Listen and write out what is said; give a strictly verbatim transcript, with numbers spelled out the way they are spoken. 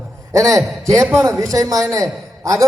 એને જે પણ વિષયમાં એને આગળ.